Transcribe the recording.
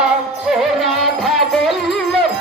ও রাধা বলল।